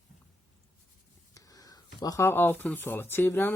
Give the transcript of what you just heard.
Baxaq 6-cı suala. Çevrənin